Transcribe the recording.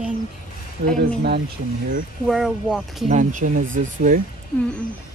There is mansion here. We're walking. Mansion is this way.